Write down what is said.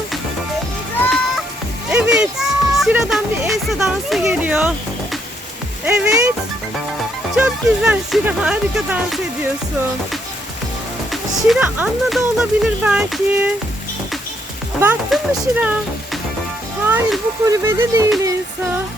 Evet. Şira'dan bir Elsa dansı geliyor. Evet. Çok güzel Şira. Harika dans ediyorsun. Şira, Anna da olabilir belki. Baktın mı Şira? Hayır, bu kulübede değil Elsa.